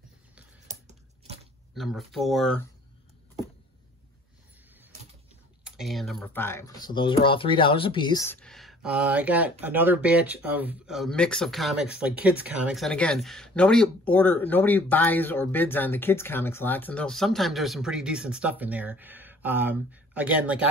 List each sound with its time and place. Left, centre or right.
0.7 s a sound: right
1.8 s speech: centre
5.6 s speech: centre